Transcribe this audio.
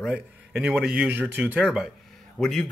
Right? And you want to use your 2 terabyte. When you